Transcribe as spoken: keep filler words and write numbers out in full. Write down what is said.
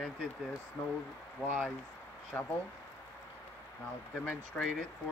Invented the Snowise shovel. I'll demonstrate it for